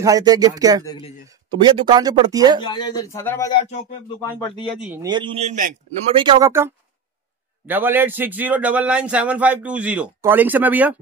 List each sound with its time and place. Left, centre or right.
0.0 s a man's voice: centre
0.8 s speech: centre
1.3 s a man's voice: centre
2.6 s speech: centre
4.7 s a man's voice: centre
5.0 s a man's voice: centre
6.1 s a man's voice: centre